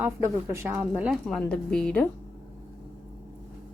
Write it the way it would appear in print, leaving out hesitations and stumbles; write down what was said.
Half double crochet ಆದಮೇಲೆ ಒಂದು ಬೀಡು.